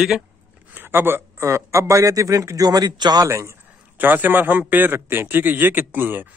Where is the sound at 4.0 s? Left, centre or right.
Right.